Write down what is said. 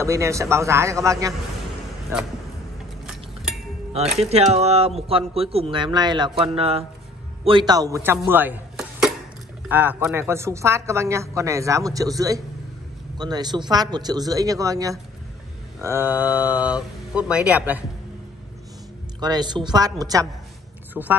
Bên em sẽ báo giá cho các bác nhé. Rồi. Tiếp theo một con cuối cùng ngày hôm nay là con Uây tàu 110. À, con này con xung phát các bác nhá. Con này giá 1,5 triệu. Con này xung phát 1,5 triệu nha các bác nhá. Cốt máy đẹp này. Con này xung phát 100. Xung phát.